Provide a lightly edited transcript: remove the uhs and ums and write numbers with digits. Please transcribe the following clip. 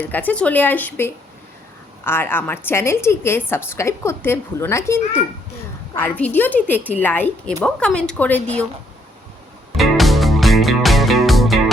কাছে চলে আসবে। আর আমার চ্যানেলটিকে সাবস্ক্রাইব করতে ভুলো না কিন্তু। আর ভিডিওটিতে একটি লাইক এবং কমেন্ট করে দিও।